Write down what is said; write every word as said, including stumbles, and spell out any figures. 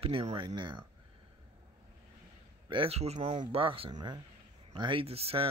Happening right now. That's what's wrong with boxing, man. I hate to sound.